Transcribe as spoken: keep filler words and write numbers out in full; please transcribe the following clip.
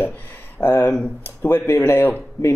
Um, the word beer and ale mean.